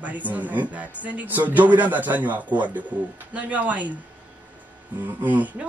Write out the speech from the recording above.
But it's not like that. Nze ndi good girl. So Jowy Landa tanywako wadde ku Nonywa wine. Nywa.